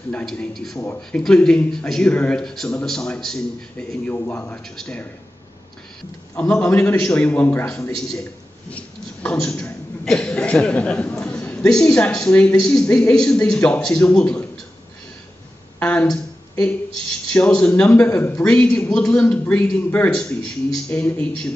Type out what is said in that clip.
In 1984, including, as you heard, some of the sites in your Wildlife Trust area. I'm only going to show you one graph, and this is it. So concentrate. This is actually, each of these dots is a woodland, and it shows the number of woodland breeding bird species in each of